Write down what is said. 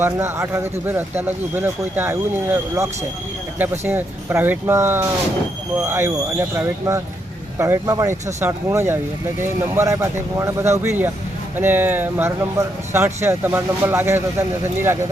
સવારના 8 વાગ્યાથી ઉભેલો, અત્યાર લગી ઉભેલો, કોઈ ત્યાં આવ્યું નહીં, લોક છે. એટલે પછી પ્રાઇવેટમાં આવ્યો અને પ્રાઇવેટમાં પણ 160 ગુણ જ આવી. એટલે તે નંબર આપ્યા તે પ્રમાણે બધા ઊભી રહ્યા અને મારો નંબર 60 છે. તમારો નંબર લાગે છે તો તેમ, નહીં લાગે.